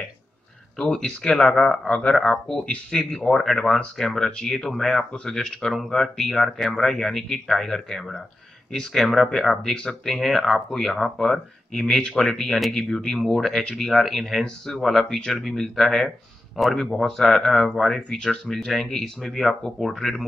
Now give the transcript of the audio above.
तो इसके अलावा अगर आपको इससे भी और एडवांस कैमरा चाहिए तो मैं आपको सजेस्ट करूंगा TR camera यानी कि टाइगर कैमरा। इस कैमरा पे आप देख सकते हैं आपको यहाँ पर इमेज क्वालिटी यानी कि beauty mode, HDR enhance वाला फीचर भी मिलता है और भी बहुत सारे फीचर्स मिल जाएंगे। इसमें भी आपको पोर्ट्रेट